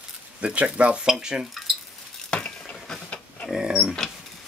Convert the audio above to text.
The check valve function, and